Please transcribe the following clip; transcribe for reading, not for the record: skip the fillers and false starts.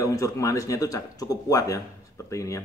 Unsur manisnya itu cukup kuat ya, seperti ini ya.